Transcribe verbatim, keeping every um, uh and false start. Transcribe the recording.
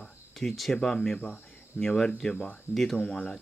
དུས ཆད པ མེད པ ཉེ བར འདོད པ འདི མཐོང བ ལ།